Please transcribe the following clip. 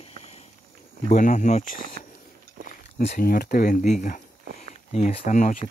Buenas noches. El Señor te bendiga. En esta noche.